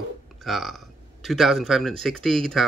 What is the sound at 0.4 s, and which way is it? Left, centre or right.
Speech, centre.